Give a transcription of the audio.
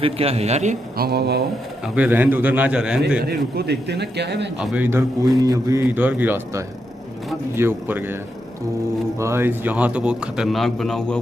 क्या है यार ये? आओ आओ आओ। अबे रहने दे, उधर ना जा, रहने दे। अरे रुको, देखते हैं ना क्या है भाई। अबे इधर कोई नहीं, अबे इधर भी रास्ता है, ये ऊपर गया है। तो भाई यहाँ तो बहुत खतरनाक बना हुआ।